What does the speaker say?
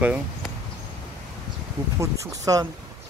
우포 축산.